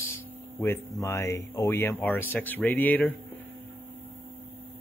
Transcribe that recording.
With my OEM RSX radiator.